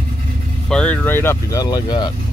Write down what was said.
Fired right up, you gotta like that.